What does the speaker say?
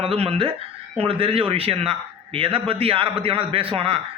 வந்து உங்களுக்கு தெரிஞ்ச ஒரு விஷயந்தான். எதை பற்றி யாரை பற்றி வேணால் பேசுவானா?